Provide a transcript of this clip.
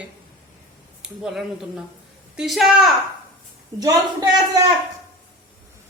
বলার মতন না। তিশা, জল ফুটে গেছে দেখ।